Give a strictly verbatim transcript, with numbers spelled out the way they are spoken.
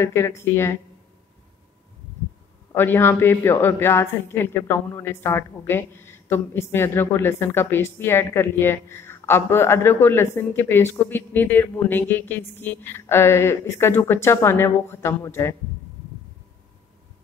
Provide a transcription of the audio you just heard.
करके रख लिया है। और यहाँ पे प्याज हल्के हल्के ब्राउन होने स्टार्ट हो गए, तो इसमें अदरक और लहसुन का पेस्ट भी ऐड कर लिया है। अब अदरक और लहसुन के पेस्ट को भी इतनी देर भूनेंगे कि इसकी इसका जो कच्चा पन है वो ख़त्म हो जाए।